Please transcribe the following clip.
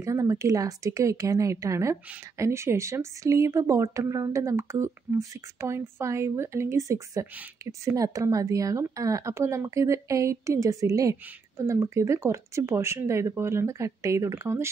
നമുക്ക് ഇലാസ്റ്റിക് വെക്കാനായിട്ടാണ്. അതിനുശേഷം sleeve bottom round നമുക്ക് 6.5 അല്ലെങ്കിൽ 6 കിഡ്സിന് അത്ര മതിയാകും. അപ്പോൾ നമുക്കിത് 8 ഇഞ്ചസ് ഇല്ലേ, അപ്പോൾ നമുക്കിത് കുറച്ച് പോർഷൻ ഇതുപോലെ ഒന്ന് കട്ട് ചെയ്ത് കൊടുക്കാം. ഒന്ന്.